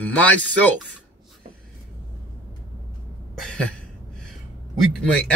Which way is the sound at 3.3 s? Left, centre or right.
Centre.